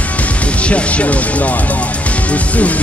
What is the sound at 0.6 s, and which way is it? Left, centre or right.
Speech, left.